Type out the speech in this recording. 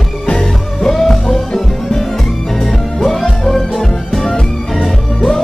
Oh, oh, oh. Oh, oh, oh.